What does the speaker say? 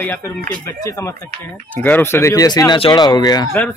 या फिर उनके बच्चे समझ सकते हैं। गर्व से देखिए सीना चौड़ा हो गया। गर्व।